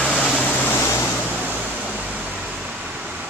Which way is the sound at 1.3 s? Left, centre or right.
Right.